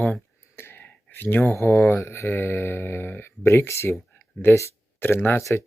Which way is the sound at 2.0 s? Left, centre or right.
Left.